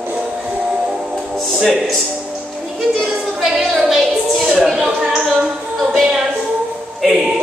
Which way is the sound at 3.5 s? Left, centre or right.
Centre.